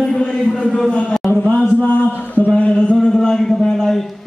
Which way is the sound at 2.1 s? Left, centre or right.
Right.